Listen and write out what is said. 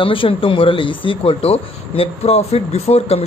Commission to Murali is equal to net profit before commission.